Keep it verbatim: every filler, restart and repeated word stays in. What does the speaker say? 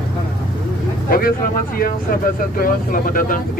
Oke, selamat siang sahabat satwa, selamat datang.